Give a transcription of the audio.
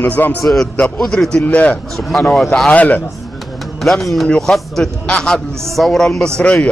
النظام سقط ده بقدرة الله سبحانه وتعالى. لم يخطط أحد للثورة المصرية.